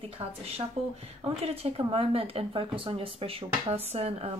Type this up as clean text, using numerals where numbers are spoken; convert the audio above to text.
The cards a shuffle. I want you to take a moment and focus on your special person.